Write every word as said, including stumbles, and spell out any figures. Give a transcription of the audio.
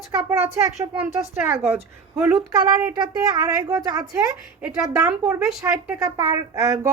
কাপড় আছে, একশো পঞ্চাশ টাকা গজ। হলুদ কালার, এটাতে আড়াই গজ আছে, এটার দাম পড়বে ষাট টাকা পার।